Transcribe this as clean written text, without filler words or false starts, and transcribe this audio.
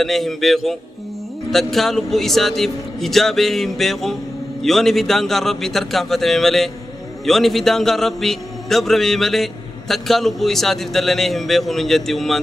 Hin beeku, takkaa lubbuu isaatiif hijaabee hin beeku. Yooni fi daangaan Rabbii tarkaanfatame malee, yooni fi daangaan Rabbii dabrame malee, takkaa lubbuu isaatiif dallanee hin beeku nun jetti ummaan.